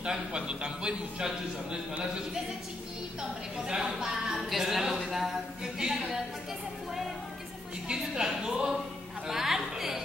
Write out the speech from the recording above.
Cuando tan buen muchacho es Andrés Palacios. Y desde chiquito, hombre, con Exacto. ¿Qué es la novedad? ¿Por qué se fue? ¿Por qué se fue? Y tiene tractor. Aparte.